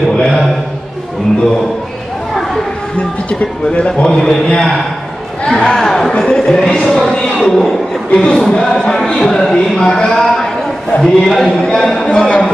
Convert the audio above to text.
Boleh untuk oh jilidnya. Jadi seperti itu sudah mati berarti, maka dilanjutkan mengambil.